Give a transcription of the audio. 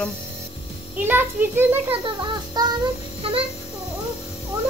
İlaç bitene kadar hastanın hemen onu.